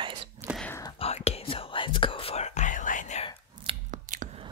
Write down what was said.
Eyes. Okay, so let's go for eyeliner.